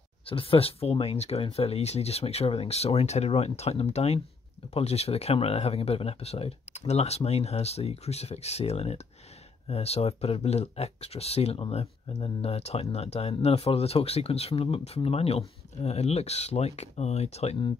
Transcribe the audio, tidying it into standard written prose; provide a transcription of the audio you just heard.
So the first four mains go in fairly easily, just make sure everything's orientated right and tighten them down. Apologies for the camera, they're having a bit of an episode. The last main has the crucifix seal in it, so I've put a little extra sealant on there and then tighten that down. And then I follow the torque sequence from the manual. It looks like I tightened